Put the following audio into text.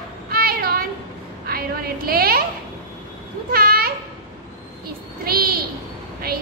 Iron. Iron એટલે શું થાય? ઇસ્ત્રી.